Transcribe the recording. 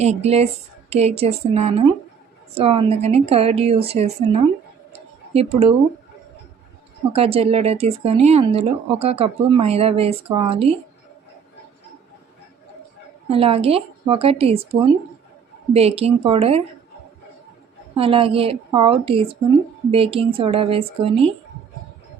Eggless cake చేస్తున్నాను. So అందుకని curd use చేస్తున్నాం. ఇప్పుడు ఒక జల్లెడ తీసుకొని అందులో ఒక కప్పు మైదా వేసుకోవాలి. అలాగే ఒక tea spoon baking powder, అలాగే పావు tea spoon baking soda వేసుకొని.